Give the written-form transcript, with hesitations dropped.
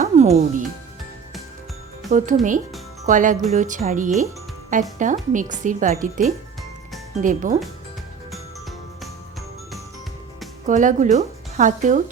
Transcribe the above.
মৌরি। প্রথমে কলাগুলো ছাড়িয়ে একটা মিক্সির বাটিতে দেব। কলাগুলো হাতেও